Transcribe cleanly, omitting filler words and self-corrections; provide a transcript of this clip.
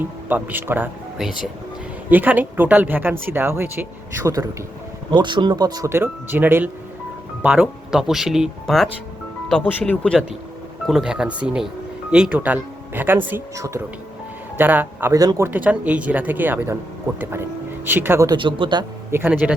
Publish করা হয়েছে। এখানে টোটাল ভ্যাকান্সি দেওয়া হয়েছে 17টি, মোট শূন্যপদ 17, জেনারেল 12, তপশিলি 5, তপশিলি উপজাতি কোনো ভ্যাকান্সি নেই। এই টোটাল ভ্যাকান্সি 17টি। যারা আবেদন করতে চান এই জেলা থেকে আবেদন করতে পারেন। শিক্ষাগত যোগ্যতা এখানে যেটা